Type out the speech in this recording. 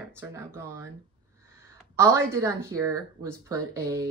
Are now gone. All I did on here was put a